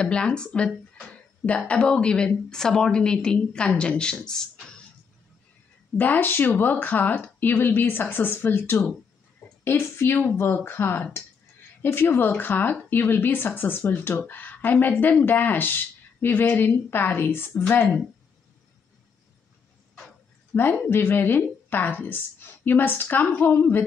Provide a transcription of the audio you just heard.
Blanks with the above given subordinating conjunctions. Dash you work hard, you will be successful too. If you work hard. If you work hard, you will be successful too. I met them dash. We were in Paris. When? When we were in Paris. You must come home with